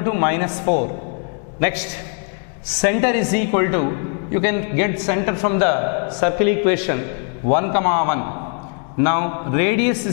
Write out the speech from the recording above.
To minus 4. Next, center is equal to, you can get center from the circle equation 1 comma 1. Now radius.